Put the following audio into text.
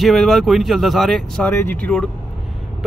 6 बजे दे बाद कोई निं चलदा, सारे जीटी रोड।